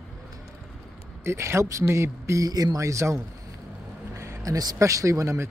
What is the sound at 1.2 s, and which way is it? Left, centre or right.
Speech, right.